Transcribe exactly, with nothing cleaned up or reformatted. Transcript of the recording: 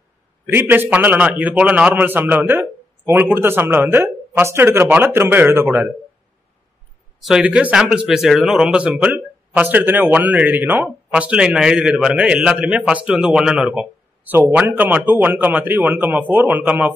Replace பண்ணலனா இது போல நார்மல் சம்ல வந்து உங்களுக்கு கொடுத்த சம்ல வந்து ஃபர்ஸ்ட் எடுக்கிற பாலை திரும்ப எழுதக்கூடாது. ஸோ இதுக்கு சாம்பிள் ஸ்பேஸ் எழுதணும். ரொம்ப சிம்பிள். ஃபர்ஸ்ட் எடுத்தோடனே ஒன் எழுதிக்கணும். ஃபர்ஸ்ட் லைன் நான் எழுதிருக்கிறது பாருங்க, எல்லாத்துலயுமே ஃபர்ஸ்ட் வந்து ஒன்னு இருக்கும். So one comma two, one comma three, one comma four, one comma.